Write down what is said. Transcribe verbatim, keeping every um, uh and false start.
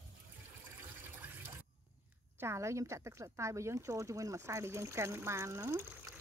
ចាឥឡូវខ្ញុំចាក់ទឹកស្លឹកតើយរបស់យើងចូលជាមួយនឹងម្សៅដែលយើងកិនបានហ្នឹង។